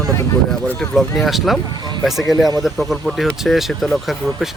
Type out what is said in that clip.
নতুন করে আবার একটি ব্লগ নিয়ে আসলাম। বেসিক্যালি আমাদের প্রকল্পটি হচ্ছে শীতলক্ষ্যা গ্রুপে।